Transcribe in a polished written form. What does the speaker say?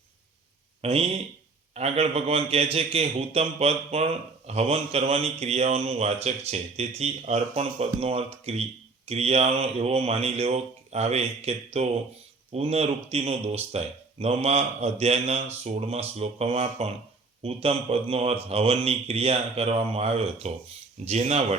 અહીં આગળ ભગવાન કહે છે કે હુતમ પદ પણ હવન કરવાની ક્રિયાઓનું વાચક છે. તેથી અર્પણ પદનો અર્થ ક્રિયાનો એવો માની લેવો આવે કે તો પુનરુક્તિનો દોષ થાય. નવમા અધ્યાયના 16મા શ્લોકમાં પણ હુતમ પદનો અર્થ હવનની ક્રિયા કરવામાં આવ્યો હતો, જેના વડે.